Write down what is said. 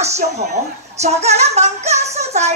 相逢，带到咱万家所在。